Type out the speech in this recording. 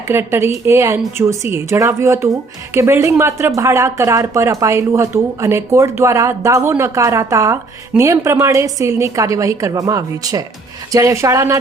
Secretary AN જોશીએ જણાવ્યું હતું કે બિલ્ડિંગ માત્ર ભાડા કરાર પર અપાયેલું હતું અને કોર્ટ દ્વારા દાવો નકારાતા નિયમ પ્રમાણે સીલની કાર્યવાહી કરવામાં આવી છે. જ્યારે શાળાના